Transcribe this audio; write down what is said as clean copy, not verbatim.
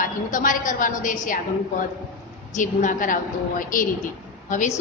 બાકીનું તમારે કરવાનું રહેશે, આગળનું પદ જે ગુણાકાર આવતો હોય એ રીતે. હવે શું?